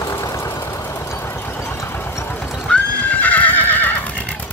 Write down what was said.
(no speech)